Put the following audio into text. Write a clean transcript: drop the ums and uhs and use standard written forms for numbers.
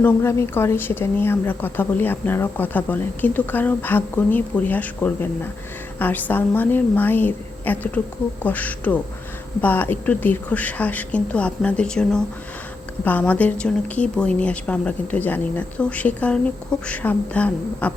নোংরামি করে সেটা নিয়ে আমরা কথা বলি, আপনারাও কথা বলেন, কিন্তু কারো ভাগ্য নিয়ে পরিহাস করবেন না। আর সালমানের মায়ের এতটুকু কষ্ট বা একটু দীর্ঘশ্বাস কিন্তু আপনাদের জন্য বা আমাদের জন্য কি বই নিয়ে আসবে আমরা কিন্তু জানি না। তো সে কারণে খুব সাবধান।